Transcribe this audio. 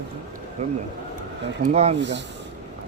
그럼요. 저는 건강합니다.